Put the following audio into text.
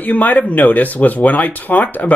You might have noticed was when I talked about